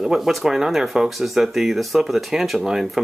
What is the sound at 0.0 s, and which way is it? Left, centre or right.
Speech, centre.